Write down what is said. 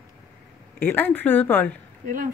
Eller en flødebold. Eller en.